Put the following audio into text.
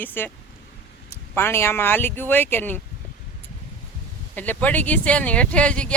છે. પાણી આમાં હાલી ગયું હોય કે નહીં, એટલે પડી ગઈ છે ને હેઠે હજી.